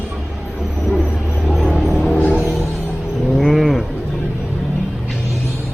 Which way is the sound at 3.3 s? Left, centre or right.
Centre.